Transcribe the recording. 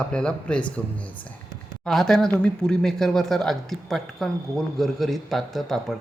आपल्याला प्रेस करून घ्यायचा आहे. पाहताय ना तुम्ही, पुरी मेकरवर तर अगदी पटकन गोल गरगरीत पातळ पापड.